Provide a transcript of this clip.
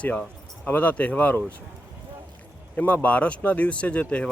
આ બધા તહેવારો છે. એમાં બારસના દિવસે જે તહેવાર.